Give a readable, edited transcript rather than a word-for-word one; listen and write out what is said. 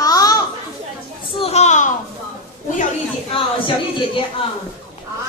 好，4号吴小丽姐啊，小丽姐姐啊。